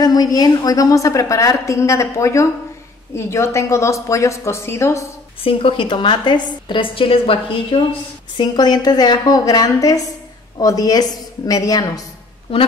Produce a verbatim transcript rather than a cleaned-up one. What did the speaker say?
Muy bien, hoy vamos a preparar tinga de pollo y yo tengo dos pollos cocidos, cinco jitomates, tres chiles guajillos, cinco dientes de ajo grandes o diez medianos, una